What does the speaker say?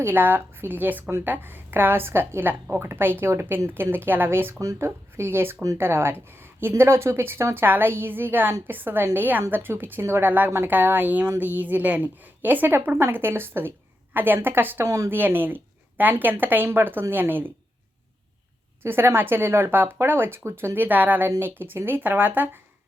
ఇలా ఫిల్ చేసుకుంటా క్రాస్గా ఇలా ఒకటి పైకి ఒకటి కిందకి అలా వేసుకుంటూ ఫిల్ చేసుకుంటూ రావాలి. ఇందులో చూపించడం చాలా ఈజీగా అనిపిస్తుందండి. అందరు చూపించింది కూడా అలాగ మనకి ఏముంది ఈజీలే అని. వేసేటప్పుడు మనకు తెలుస్తుంది అది ఎంత కష్టం ఉంది అనేది, దానికి ఎంత టైం పడుతుంది అనేది. చూసారా, మా చెల్లెలు వాళ్ళ పాప కూడా వచ్చి కూర్చుంది, దారాలన్నీ ఎక్కించింది. తర్వాత.